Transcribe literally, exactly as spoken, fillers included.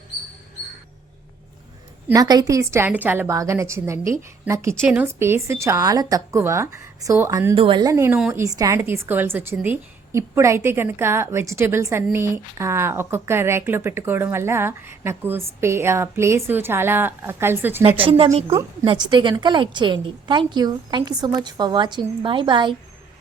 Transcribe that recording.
నాకైతే ఈ స్టాండ్ చాలా బాగా నచ్చిందండి. నా కిచెన్ స్పేస్ చాలా తక్కువ, సో అందువల్ల నేను ఈ స్టాండ్ తీసుకోవాల్సి వచ్చింది. ఇప్పుడైతే కనుక వెజిటేబుల్స్ అన్నీ ఆ, ఒక్కొక్క ర్యాక్లో పెట్టుకోవడం వల్ల నాకు స్పే ప్లేస్ చాలా కలిసి వచ్చింది. నచ్చిందా మీకు? నచ్చితే కనుక లైక్ చేయండి. Thank you, thank you so much for watching. Bye bye.